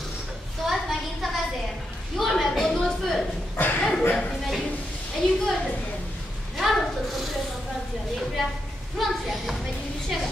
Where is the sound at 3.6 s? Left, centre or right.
Left.